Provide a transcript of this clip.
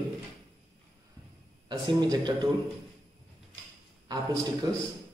A SIM ejector tool, Apple stickers.